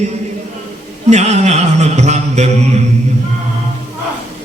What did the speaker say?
ഞാനാണ് ഭ്രാന്തൻ.